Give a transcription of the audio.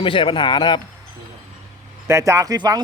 ไม่ใช่ปัญหานะครับ แต่จากที่ฟัง